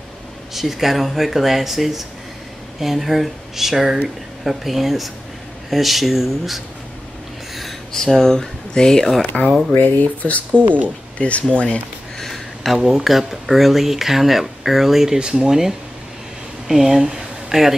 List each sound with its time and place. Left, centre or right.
0.5 s speech: centre
8.1 s speech: centre
9.2 s speech: left
9.8 s speech: left
12.2 s a sound: centre
12.7 s speech: centre
15.1 s speech: right
16.6 s speech: centre